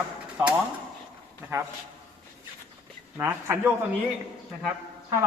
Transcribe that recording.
สอง นะครับ นะคันโยกตรงนี้นะครับถ้าเรา